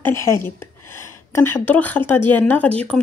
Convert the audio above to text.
الحليب. كنحضروا الخلطة ديالنا، غتجيكم.